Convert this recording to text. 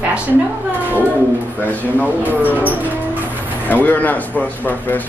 Fashion Nova. Oh, Fashion Nova. And we are not sponsored by Fashion